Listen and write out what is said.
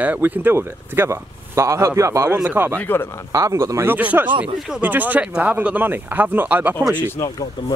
We can deal with it together. Like, I'll help you out, but I want the car back. You got it, man. I haven't got the money. You just searched me. You just checked. I haven't got the money. I have not. I promise you. He's not got the money.